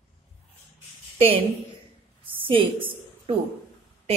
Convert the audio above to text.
10 6 2.